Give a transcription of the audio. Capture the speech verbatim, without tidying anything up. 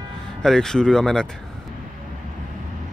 Elég sűrű a menet.